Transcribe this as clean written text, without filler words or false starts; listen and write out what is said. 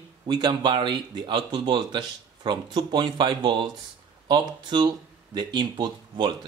We can vary the output voltage from 2.5 volts up to the input voltage.